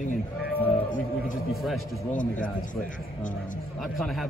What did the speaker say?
And we could just be fresh, just rolling the guys. But I kind of have.